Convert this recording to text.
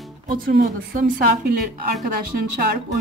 Oturma odası, misafirler arkadaşlarını çağırıp oyun